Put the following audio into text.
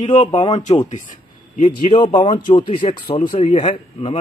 05234, ये 05234 एक सॉल्यूशन ये है।